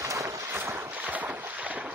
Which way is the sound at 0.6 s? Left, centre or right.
Right.